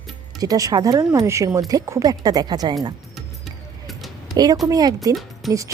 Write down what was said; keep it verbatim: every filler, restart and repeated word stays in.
যেটা সাধারণ মানুষের মধ্যে খুব একটা দেখা যায় না। এইরকমই একদিন নিশ্চয়।